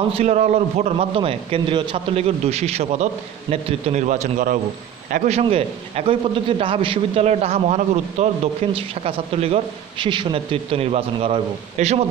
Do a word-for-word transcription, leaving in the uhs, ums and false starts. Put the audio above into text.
Councillor ভোটের মাধ্যমে কেন্দ্রীয় ছাত্রলীগের দুই শীর্ষ পদত নেতৃত্ব নির্বাচন করা হইব। একই সঙ্গে একই পদ্ধতিতে ঢাকা বিশ্ববিদ্যালয়ের ঢাকা মহানগর উত্তর দক্ষিণ শাখা ছাত্রলীগের শীর্ষ নেতৃত্ব নির্বাচন করা হইব। এ সময়।